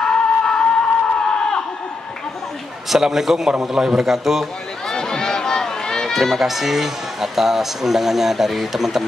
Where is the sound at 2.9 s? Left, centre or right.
Centre.